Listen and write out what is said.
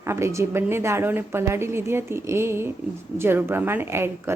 આપણે જે બંને દાળોને પલાળી લીધી હતી એ જરૂર પ્રમાણે એડ કરી.